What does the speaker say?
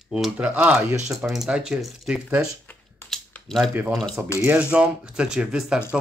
Ultra. A, jeszcze pamiętajcie, w tych też najpierw one sobie jeżdżą. Chcecie wystartować.